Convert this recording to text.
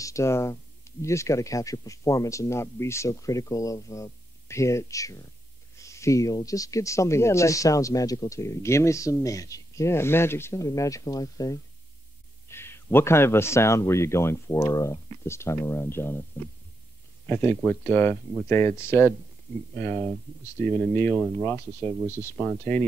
You just got to capture performance and not be so critical of pitch or feel. Just get something that just sounds magical to you. Give me some magic. Yeah, magic's going to be magical, I think. What kind of a sound were you going for this time around, Jonathan? I think what they had said, Stephen and Neil and Ross had said, was a spontaneous.